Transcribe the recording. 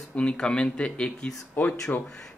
Únicamente X8.